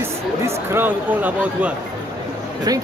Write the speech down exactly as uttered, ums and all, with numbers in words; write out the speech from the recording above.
This, this crowd all about what? Train.